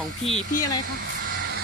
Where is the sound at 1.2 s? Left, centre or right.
Right.